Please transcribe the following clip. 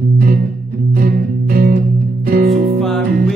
Sou faroeiro.